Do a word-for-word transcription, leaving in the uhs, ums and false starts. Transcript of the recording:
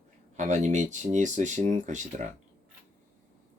하나님이 친히 쓰신 것이더라.